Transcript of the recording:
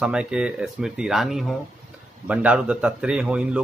समय के स्मृति ईरानी हो, बंडारू दत्तात्रेय हो, इन लोगों।